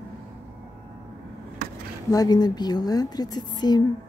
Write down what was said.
Лавина белая 37.